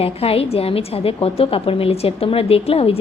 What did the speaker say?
দেখাই যে আমি ছাদে কত কাপড় মেলেছি। আর তোমরা দেখলা ওই যে।